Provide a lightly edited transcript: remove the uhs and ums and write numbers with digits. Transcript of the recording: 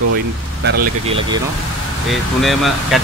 ඉන් barrel එක කියලා කියනවා. ඒ තුනේම.